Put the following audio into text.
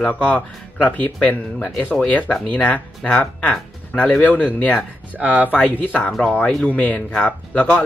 แล้วก็กระพริบเป็นเหมือน SOS แบบนี้นะครับอ่ะนะเลเวล1เนี่ย ไฟอยู่ที่ 300 ลูเมนครับ แล้วก็